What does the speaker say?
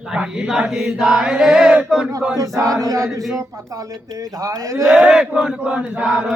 বাকি বাকি যায় রে কোন কোন রক্ত সারিয়া বিষ পাতালেতে ধায় রে। কোন কোন।